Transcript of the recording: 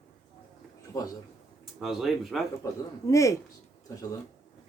Çok az. Fazlaymış bak. Çok fazla değil mi? Ne? Taşalım.